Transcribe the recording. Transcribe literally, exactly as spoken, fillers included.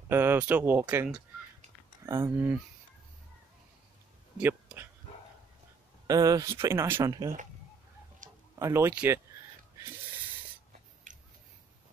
Uh, still walking. Um, yep. Uh, it's pretty nice around here. I like it.